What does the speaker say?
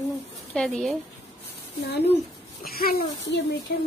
क्या दिए? नानू। ये मीठा।